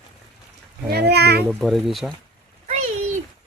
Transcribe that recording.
ડોલો ભરી ગઈ છે.